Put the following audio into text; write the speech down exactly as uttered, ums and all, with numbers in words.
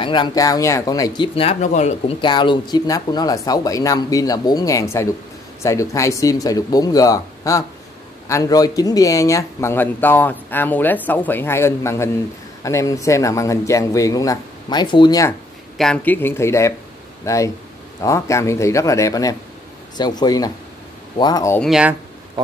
Bản RAM cao nha. Con này chip snap nó cũng cao luôn, chip snap của nó là sáu bảy năm, pin là bốn ngàn, xài được xài được hai sim, xài được bốn G ha. Android chín bê e nha, màn hình to AMOLED sáu phẩy hai inch, màn hình anh em xem là màn hình tràn viền luôn nè, máy full nha, cam kiết hiển thị đẹp. Đây, đó, cam hiển thị rất là đẹp anh em. Selfie nè, quá ổn nha.